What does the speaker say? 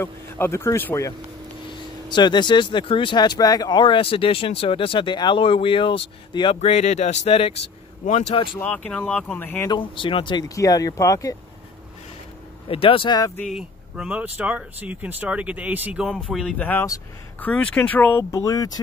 Of the Cruze for you. So this is the Cruze Hatchback RS edition. So it does have the alloy wheels, the upgraded aesthetics, one touch lock and unlock on the handle, so you don't have to take the key out of your pocket. It does have the remote start, so you can start it, get the AC going before you leave the house. Cruise control, Bluetooth.